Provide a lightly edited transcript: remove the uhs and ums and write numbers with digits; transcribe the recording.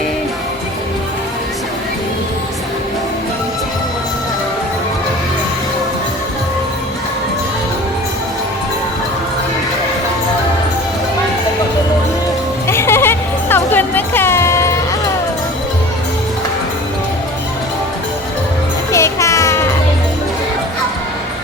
ขอบคุณนะคะ โอเคค่ะ